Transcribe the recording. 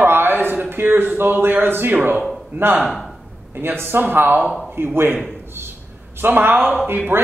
Eyes, it appears as though they are zero, none. And yet somehow he wins. Somehow he brings